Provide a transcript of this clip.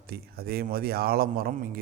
அதே மாதிரி ஆலமரம் இங்கே.